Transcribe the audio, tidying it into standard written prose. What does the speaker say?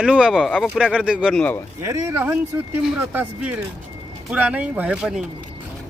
लु अब कुरा गर्दै गर्नु। अब हेरिरहन्छु तिम्रो तस्बिर पुरानै भए पनि।